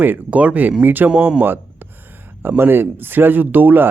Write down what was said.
গর্ভে মির্জা মোহাম্মদ মানে সিরাজউদ্দৌলা।